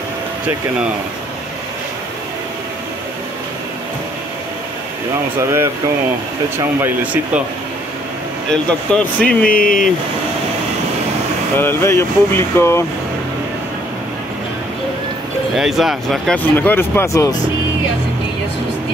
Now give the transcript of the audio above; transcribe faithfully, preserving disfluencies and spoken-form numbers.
Chequen nada más. Y vamos a ver cómo se echa un bailecito el doctor Simi para el bello público. Y ahí está, sacar sus mejores pasos.